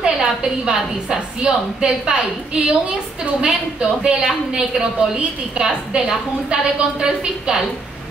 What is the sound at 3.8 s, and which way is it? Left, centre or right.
A woman's voice, right.